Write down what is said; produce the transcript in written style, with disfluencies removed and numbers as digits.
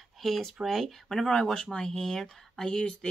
Hairspray. Whenever I wash my hair, I use